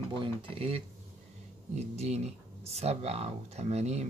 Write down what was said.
Point 8 يديني 87.